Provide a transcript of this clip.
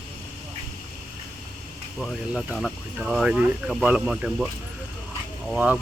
ಎಲ್ಲ ತಾಣಕ್ಕೆ ಹೋಗ್ತಾ ಇದೀವಿ. ಕಬ್ಬಾಳಮ್ಮ ಟೆಂಪಲ್ ಅವಾಗ.